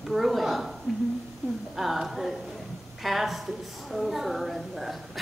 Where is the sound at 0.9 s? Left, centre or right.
Centre.